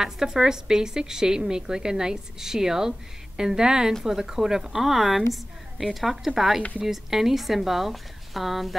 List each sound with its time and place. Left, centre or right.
0.0 s a woman's voice: centre